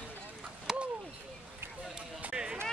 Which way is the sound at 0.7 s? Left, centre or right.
Centre.